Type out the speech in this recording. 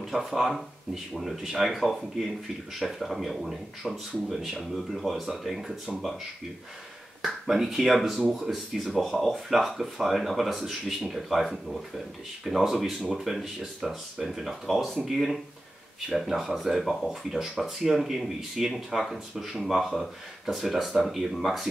Runterfahren, nicht unnötig einkaufen gehen. Viele Geschäfte haben ja ohnehin schon zu, wenn ich an Möbelhäuser denke zum Beispiel. Mein IKEA-Besuch ist diese Woche auch flach gefallen, aber das ist schlicht und ergreifend notwendig. Genauso wie es notwendig ist, dass, wenn wir nach draußen gehen, ich werde nachher selber auch wieder spazieren gehen, wie ich es jeden Tag inzwischen mache, dass wir das dann eben maximal